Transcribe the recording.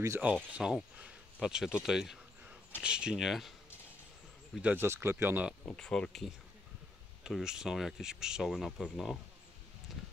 Widzę, o, są. Patrzcie, tutaj w trzcinie widać zasklepione otworki. Tu już są jakieś pszczoły na pewno.